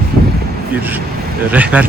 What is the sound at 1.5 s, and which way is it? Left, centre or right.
Speech, centre.